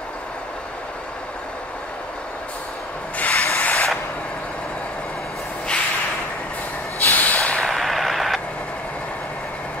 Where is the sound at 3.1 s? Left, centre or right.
Left.